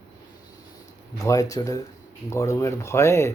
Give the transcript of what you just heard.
ভয় চড়ে, গরমের ভয়ে।